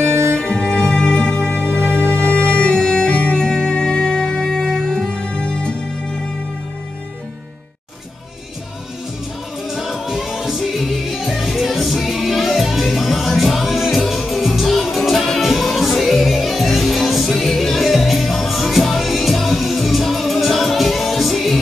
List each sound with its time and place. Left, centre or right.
0.4 s music: centre
1.6 s music: right
2.6 s music: centre
9.7 s music: centre